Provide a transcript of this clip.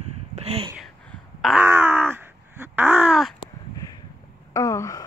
Play. Ah! Ah! Oh.